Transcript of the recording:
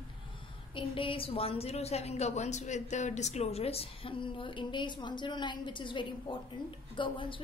Ind AS 107 governs with the disclosures, and Ind AS 109, which is very important, governs